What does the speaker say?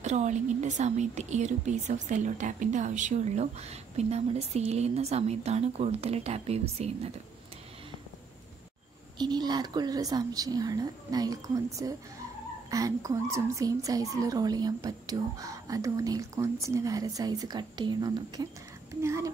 റോളിങ്ങിന്റെ സമയത്ത് ഈ ഒരു piece of Cello ടാപ്പിന്റെ ആവശ്യമുള്ളൂ. പിന്നെ നമ്മൾ സീൽ ചെയ്യുന്ന സമയത്താണ് കൂടുതൽ ടാപ്പ് യൂസ് ചെയ്യുന്നത്. ഇനി എല്ലാവർക്കും ഉള്ളൊരു സംശയമാണ്, Nile cones hand കോൺസും same സൈസിൽ റോൾ ചെയ്യാൻ പറ്റുമോ, അതോ നെയിൽ കോൺസിന് വേറെ സൈസ് കട്ട് ചെയ്യണമെന്നൊക്കെ. അപ്പം ഞാൻ